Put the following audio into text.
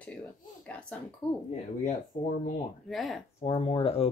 Got something cool. Yeah, we got four more. Yeah. Four more to open.